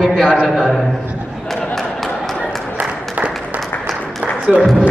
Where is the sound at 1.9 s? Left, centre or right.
Centre.